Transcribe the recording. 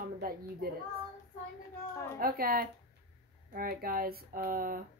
That you did it. Come on, it's time to go. Okay. Alright, guys.